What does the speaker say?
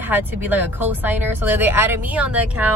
Had to be like a co-signer, so they added me on the account.